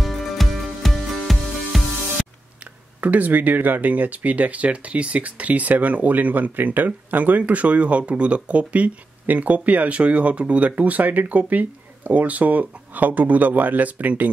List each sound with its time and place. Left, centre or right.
0.0 s music: centre
3.0 s speech: right